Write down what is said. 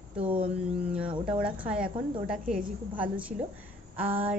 তো ওটা ওরা খায় এখন, তো ওটা খেয়েছি, খুব ভালো ছিল। আর।